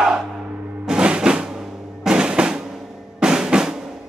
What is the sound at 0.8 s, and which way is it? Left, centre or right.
Music, centre.